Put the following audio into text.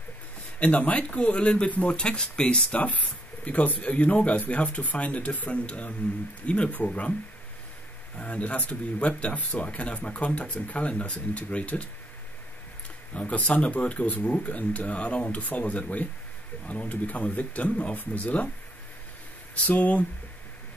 And I might go a little bit more text-based stuff, because, you know, guys, we have to find a different email program, and it has to be WebDAV, so I can have my contacts and calendars integrated. Because Thunderbird goes rogue, and I don't want to follow that way. I don't want to become a victim of Mozilla. So